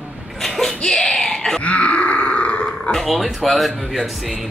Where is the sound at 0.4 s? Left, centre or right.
Centre.